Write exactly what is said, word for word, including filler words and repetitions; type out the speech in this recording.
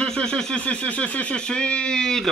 Sí, sí, sí, sí, sí, sí, sí, sí, sí, sí.